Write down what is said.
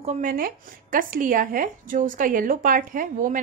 को मैंने कस लिया है, जो उसका येलो पार्ट है वो मैंने।